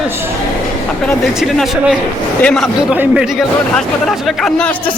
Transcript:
আপনারা দেখছিলেন আসলে M Abdur Rahim medical college হাসপাতালে আসলে কান্না আসতেছে।